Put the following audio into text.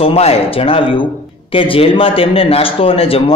સોમાએ જણાવ્યું કે જેલમાં તેમને નાસ્તો અને જમવા.